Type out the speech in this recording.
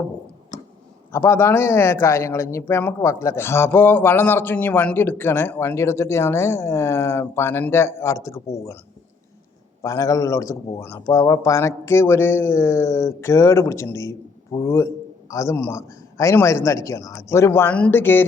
പോകും. അപ്പോൾ അതാണ് കാര്യങ്ങൾ. ഇനിയിപ്പോൾ നമുക്ക് ബാക്കിലൊക്കെ. അപ്പോൾ വെള്ളം നിറച്ചു ഇനി വണ്ടി എടുക്കുകയാണ്. വണ്ടി എടുത്തിട്ട് ഞാൻ പനന്റെ അടുത്തേക്ക് പോവുകയാണ്, പനകളുള്ളിടത്തേക്ക് പോവുകയാണ്. അപ്പോൾ അവ പനക്ക് ഒരു കേട് പിടിച്ചിട്ടുണ്ട്, ഈ പുഴുവ്. അത് അതിന് മരുന്നടിക്കുകയാണ് ആദ്യം. ഒരു വണ്ട് കയറി.